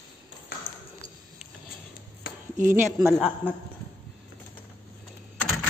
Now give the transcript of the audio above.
Init, malamat.